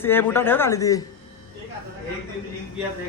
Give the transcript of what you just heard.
ए बुटा ठेव खाली ती. एक दिन.